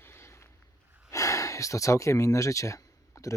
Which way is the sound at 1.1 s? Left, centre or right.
Left.